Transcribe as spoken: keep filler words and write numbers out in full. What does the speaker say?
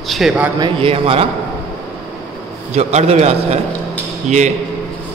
छः भाग में ये हमारा जो अर्धव्यास है ये।